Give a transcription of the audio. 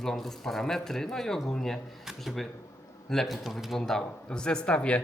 Wglądu w parametry, no i ogólnie, żeby lepiej to wyglądało. W zestawie.